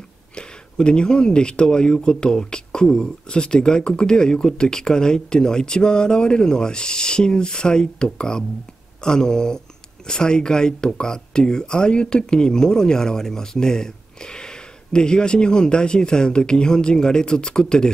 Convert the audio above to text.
で、日本で人は言うことを聞く、そして外国では言うことを聞かないっていうのは、一番現れるのが震災とか、災害とかっていう、ああいう時にもろに現れますね。で、東日本大震災の時、日本人が列を作ってで